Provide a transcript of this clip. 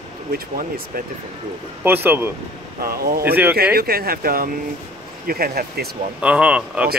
Which one is better for you? Both of. Is it okay? You can have this one. Okay.